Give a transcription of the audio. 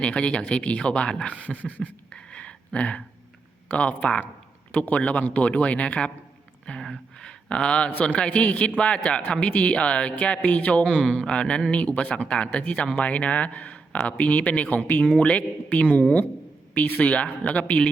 เนี่ยเขาจะอยากใช้ผีเข้าบ้านล่ะ นะ ก็ฝากทุกคนระวังตัวด้วยนะครับ ส่วนใครที่คิดว่าจะทำพิธีแก้ปีชงนั้นนี่อุปสรรคต่างแต่ที่จำไว้นะ ปีนี้เป็นในของปีงูเล็ก ปีหมู ปีเสือแล้วก็ปีลิง